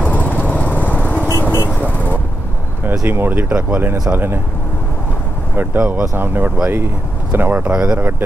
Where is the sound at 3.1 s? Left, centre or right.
Right.